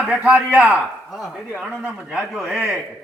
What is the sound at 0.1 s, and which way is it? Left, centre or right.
Speech, centre.